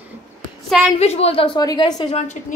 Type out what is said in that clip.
Sandwich बोलता हूँ, sorry guys, Schezwan चटनी।